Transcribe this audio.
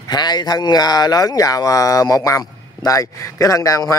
Hai thân lớn và một mầm. Đây, cái thân đang hoa.